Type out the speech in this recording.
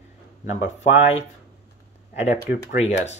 Number 5, adaptive triggers.